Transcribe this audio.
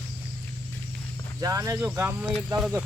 જાને જો ગામમાં એક દાડો તો.